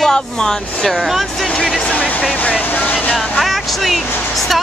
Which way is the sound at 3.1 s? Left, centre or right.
Centre.